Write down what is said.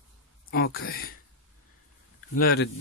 Okay, let it